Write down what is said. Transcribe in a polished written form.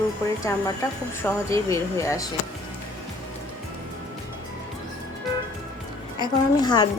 উপরের চামড়াটা খুব সহজেই বের হয়ে আসে। এখন আমি হাত